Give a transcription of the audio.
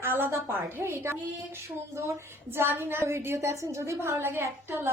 আলাদা পার্ট। হ্যাঁ, এটা অনেক সুন্দর। জানি না ভিডিওতে আছেন, যদি ভালো লাগে একটা।